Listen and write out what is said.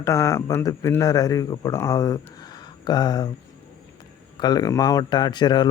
வந்து பின்னர் அறிவிக்கப்படும். அது மாவட்ட ஆட்சியர்.